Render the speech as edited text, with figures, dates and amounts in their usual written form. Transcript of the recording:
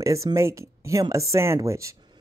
Is make him a sandwich.